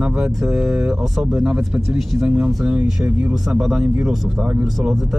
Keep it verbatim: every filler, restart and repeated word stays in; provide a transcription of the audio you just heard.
Nawet y, osoby, nawet specjaliści zajmujący się wirusem, badaniem wirusów, tak, wirusolodzy.